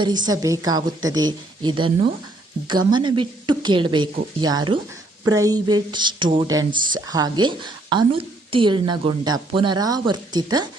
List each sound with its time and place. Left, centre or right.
0.0 s a woman's voice: centre